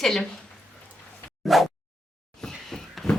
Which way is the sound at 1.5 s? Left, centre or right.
Centre.